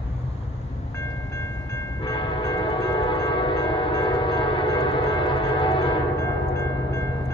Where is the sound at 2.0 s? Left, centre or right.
Centre.